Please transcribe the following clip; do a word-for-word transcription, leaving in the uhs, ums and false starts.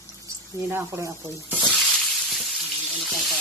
Hinaan ko lang apoy. Ano pa.